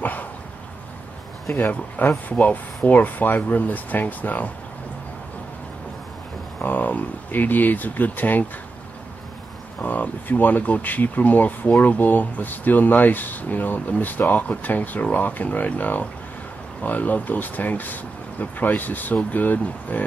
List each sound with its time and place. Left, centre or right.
0.0 s dog: left
1.6 s speech: left
6.6 s speech: left
9.8 s speech: left